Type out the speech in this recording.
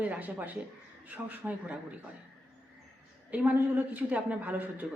আশেপাশে সবসময় ঘোরাঘুরি করে। এই মানুষগুলো কিছুতে আপনার ভালো সহ্য।